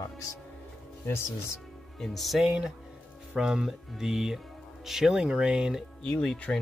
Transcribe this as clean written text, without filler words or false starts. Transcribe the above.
This is insane. From the Chilling Reign Elite Trainer.